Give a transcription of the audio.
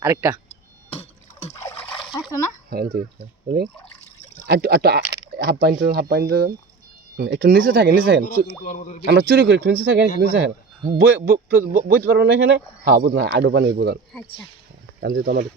আরেকটা। আচ্ছা না। হ্যাঁ ঠিক আছে। একটু একটু হাফ পাইন দেন, হাফ পাইন দেন। একটু নিচে থাকেন, নিচে থাকেন। আমরা চুরি করি, একটু নিচে থাকেন, একটু নিচে থাকেন। বইতে পারবেন না এখানে? হ্যাঁ, বুঝলাম, আডু পানি বোঝান। আচ্ছা। কারণ যেহেতু আমার।